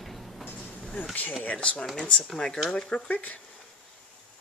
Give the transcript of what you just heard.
Okay, I just want to mince up my garlic real quick.